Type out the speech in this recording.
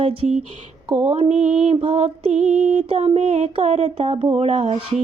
કોની ભક્તિ તમે કરતા ભોળા?